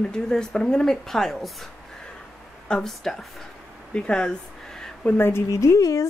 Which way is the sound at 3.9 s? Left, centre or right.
Centre.